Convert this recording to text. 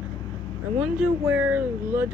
I wonder where.